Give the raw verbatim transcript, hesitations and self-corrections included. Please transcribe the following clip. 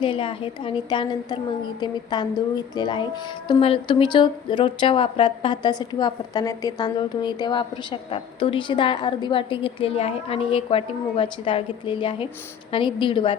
आहेत आणि त्यानंतर मग इथे मी तांदूळ घेतलेला आहे. तुम्हाला तुम्ही जो रोजच्या वापरात भातासाठी वापरताना ते तांदूळ तुम्ही इथे वापरू शकता. तुरीची डाळ अर्धी वाटी घेतलेली आहे आणि एक वाटी मुगाची डाळ घेतलेली आहे आणि दीड वाटी.